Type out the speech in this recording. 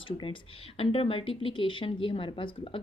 Students, under multiplication ये हमारे पास।